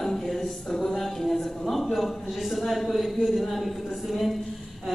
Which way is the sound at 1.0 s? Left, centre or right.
Centre.